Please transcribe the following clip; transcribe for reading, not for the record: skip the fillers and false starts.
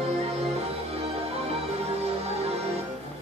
(no speech)